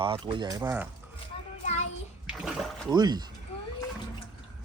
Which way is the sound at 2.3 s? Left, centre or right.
Centre.